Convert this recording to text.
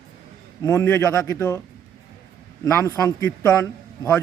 মন্দিরে যথাকৃত নাম সংকীর্তন।